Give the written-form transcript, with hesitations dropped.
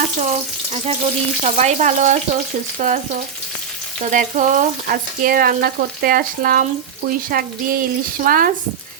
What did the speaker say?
আছো? আশা করি সবাই ভালো আছো, সুস্থ আছো। তো দেখো, আজকে রান্না করতে আসলাম পুঁই শাক দিয়ে ইলিশ মাছ।